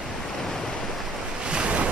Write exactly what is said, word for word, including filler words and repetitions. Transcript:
(no speech)